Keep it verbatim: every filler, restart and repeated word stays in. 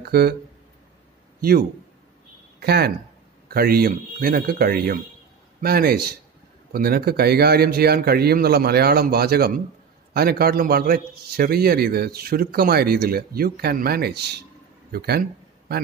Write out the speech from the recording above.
നിനക്ക്, you can കഴിയും, നിനക്ക് കഴിയും. മാനേജ്, അപ്പോൾ നിനക്ക് കൈകാര്യം ചെയ്യാൻ കഴിയും എന്നുള്ള മലയാളം വാചകം അതിനെക്കാട്ടിലും വളരെ ചെറിയ രീതിയിൽ, ചുരുക്കമായ രീതിയിൽ you can manage, you can.